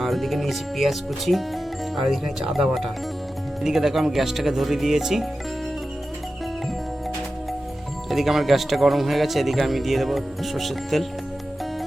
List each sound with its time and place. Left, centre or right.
0.0 s speech: centre
8.1 s speech: centre